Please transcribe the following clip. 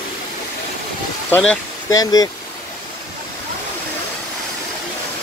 Sonia, stand there.